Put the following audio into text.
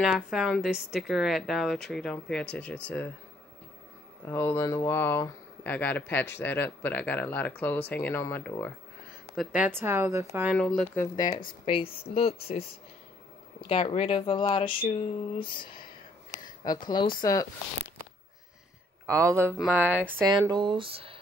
And I found this sticker at Dollar Tree. Don't pay attention to the hole in the wall. I gotta patch that up, but I got a lot of clothes hanging on my door. But that's how the final look of that space looks. It's got rid of a lot of shoes. A close-up. All of my sandals.